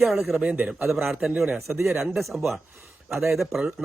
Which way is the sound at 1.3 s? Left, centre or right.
Right.